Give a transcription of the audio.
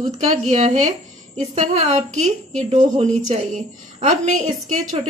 दूध का गया है। इस तरह आपकी ये डो होनी चाहिए। अब मैं इसके छोटे